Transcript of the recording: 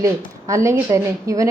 അല്ലെങ്കിൽ തന്നെ ഇവനെ.